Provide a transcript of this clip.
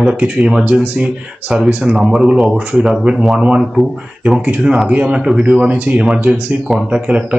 কিছু এমার্জেন্সি সার্ভিসের নাম্বারগুলো অবশ্যই রাখবেন, 112। এবং কিছুদিন আগেই আমি একটা ভিডিও বানিয়েছি এমার্জেন্সি কন্ট্যাক্টের একটা।